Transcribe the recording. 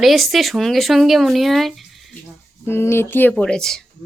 এসছে সঙ্গে সঙ্গে মনে হয় নেতিয়ে পড়েছে।